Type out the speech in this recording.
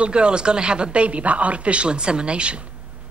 Little girl is going to have a baby by artificial insemination.